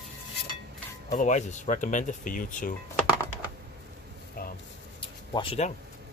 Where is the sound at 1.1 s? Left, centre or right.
Left.